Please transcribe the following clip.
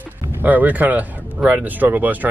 All right, we're kind of riding the struggle bus trying